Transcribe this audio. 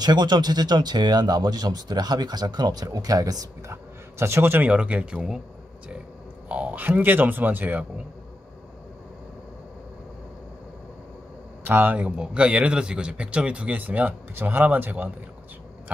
최고점, 최저점 제외한 나머지 점수들의 합이 가장 큰 업체를. 오케이, 알겠습니다. 자, 최고점이 여러 개일 경우 이제 한 개 점수만 제외하고, 아, 이거 뭐, 그러니까 예를 들어서 이거지. 100점이 두 개 있으면 100점 하나만 제거한다 이런 거죠.